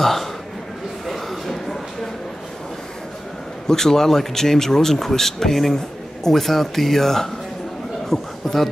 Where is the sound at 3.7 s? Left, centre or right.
Centre.